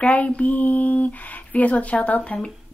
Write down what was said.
Subscribing. If you guys want shout out, tell me.